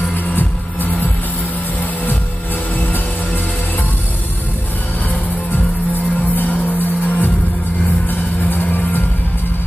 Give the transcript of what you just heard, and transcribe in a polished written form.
(no speech)